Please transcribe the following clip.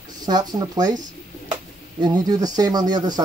Snaps into place. And you do the same on the other side.